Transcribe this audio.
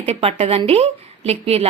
అయితే పట్టదండి లిక్విడ్.